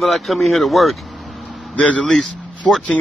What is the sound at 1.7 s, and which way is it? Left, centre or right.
Speech, left.